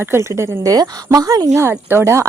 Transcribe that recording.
ஆட்கள் கிட்ட இருந்து மகாலிங்கத்தோட.